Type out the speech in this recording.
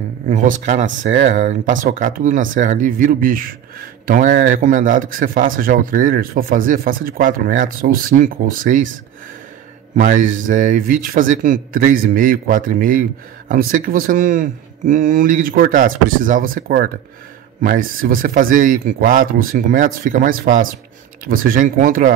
Enroscar na serra, empaçocar tudo na serra ali, vira o bicho. Então é recomendado que você faça já o trailer. Se for fazer, faça de 4 metros, ou 5, ou 6. Mas evite fazer com 3,5, 4,5, a não ser que você não ligue de cortar. Se precisar, você corta. Mas se você fazer aí com 4 ou 5 metros, fica mais fácil. Você já encontra.